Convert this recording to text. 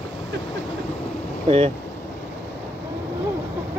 Eh.